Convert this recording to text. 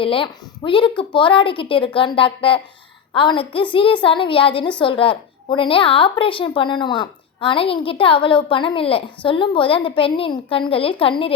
உயிருக்கு போராடிக்கிட்டு இருக்கான் டாக்டர். அவனுக்கு சீரியஸான வியாதின்னு சொல்கிறார். உடனே ஆப்ரேஷன் பண்ணணுமா. ஆனால் என்கிட்ட அவ்வளவு பணம் இல்லை. சொல்லும்போது அந்த பெண்ணின் கண்களில் கண்ணீர்.